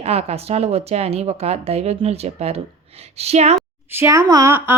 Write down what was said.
ఆ కష్టాలు వచ్చాయని ఒక దైవజ్ఞులు చెప్పారు. శ్యామ.